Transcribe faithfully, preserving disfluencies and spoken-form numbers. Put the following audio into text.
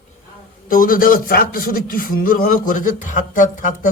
তো ওদের দেখো চাকটা শুধু কি সুন্দরভাবে করেছে, থাক থাক থাক থাক।